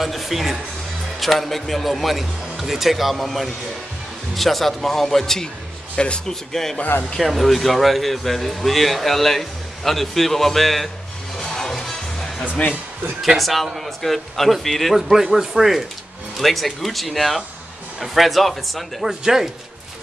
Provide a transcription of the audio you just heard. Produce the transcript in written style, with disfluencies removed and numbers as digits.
Undefeated, trying to make me a little money because they take all my money. Shouts out to my homeboy T at Exclusive Game behind the camera. Here we go right here, baby. We here in LA, Undefeated with my man. That's me. King Solomon was good. Undefeated. Where's Blake? Where's Fred? Blake's at Gucci now. And Fred's off. It's Sunday. Where's Jay?